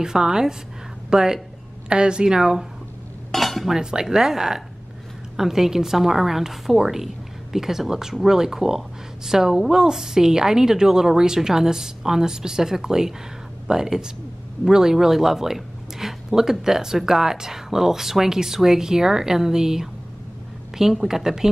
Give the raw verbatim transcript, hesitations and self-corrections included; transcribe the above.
Five, but as you know, when it's like that, I'm thinking somewhere around forty because it looks really cool. So we'll see. I need to do a little research on this, on this specifically, but it's really, really lovely. Look at this. We've got a little swanky swig here in the pink. We got the pink.